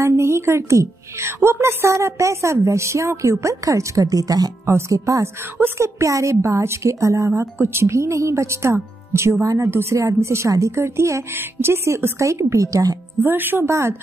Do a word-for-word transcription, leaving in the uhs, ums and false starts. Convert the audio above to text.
नहीं करती। वो अपना सारा पैसा वैश्याओं के ऊपर खर्च कर देता है और उसके पास उसके प्यारे बाज के अलावा कुछ भी नहीं बचता। जियोवाना दूसरे आदमी से शादी करती है जिससे उसका एक बेटा है। वर्षों बाद।